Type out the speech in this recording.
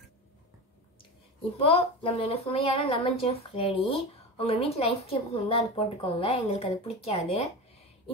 இப்போது நம்மளோட சுவையான lemon juice ready. உங்கள் வீட்டில் ஐஸ் க்யூப் இருந்தால் அது போட்டுக்கோங்க, எங்களுக்கு அது பிடிக்காது.